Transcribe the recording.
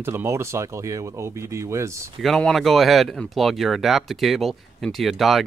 To the motorcycle here with OBDWiz. You're going to want to go ahead and plug your adapter cable into your